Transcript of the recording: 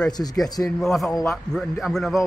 Get in, we'll have all that written. I'm going to have all